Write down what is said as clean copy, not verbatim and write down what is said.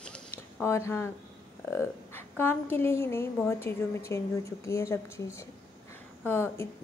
और हाँ, काम के लिए ही नहीं, बहुत चीज़ों में चेंज हो चुकी है सब चीज़।